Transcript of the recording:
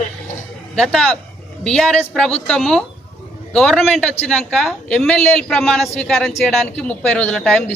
గత బీఆర్ఎస్ ప్రభుత్వము గవర్నమెంట్ వచ్చినాక ఎమ్మెల్యేలు ప్రమాణ స్వీకారం చేయడానికి 30 రోజుల టైం.